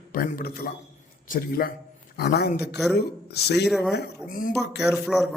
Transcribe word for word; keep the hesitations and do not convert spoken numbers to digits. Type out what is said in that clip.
பயன்படுத்தலாம், சரிங்களா? ஆனால் இந்த கரு செய்கிறவன் ரொம்ப கேர்ஃபுல்லாக இருக்கணும்.